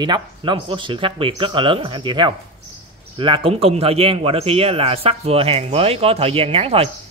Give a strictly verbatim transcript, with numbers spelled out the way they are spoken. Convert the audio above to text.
Inox nó một có sự khác biệt rất là lớn, anh chị thấy không? Là cũng cùng thời gian và đôi khi là sắt vừa hàng với có thời gian ngắn thôi.